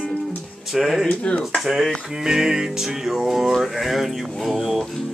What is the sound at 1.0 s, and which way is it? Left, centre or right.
Speech, left.